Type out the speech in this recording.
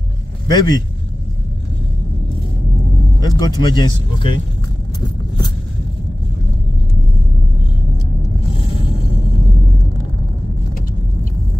Baby, let's go to emergency, okay?